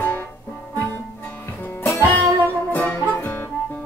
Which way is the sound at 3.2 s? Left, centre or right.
Left.